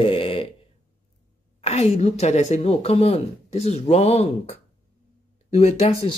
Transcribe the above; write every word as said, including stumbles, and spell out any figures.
I looked at it, I said, no, come on, this is wrong. They were dancing.